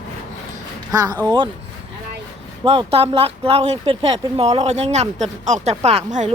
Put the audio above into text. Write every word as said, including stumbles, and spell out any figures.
ฮะโอน อะไร เว่าตามรักเราเฮงเป็นแพทย์เป็นหมอเราก็ยังย่ำแต่ออกจากปากมาให้